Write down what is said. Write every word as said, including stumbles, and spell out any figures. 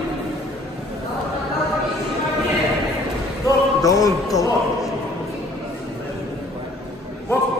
Да он тол...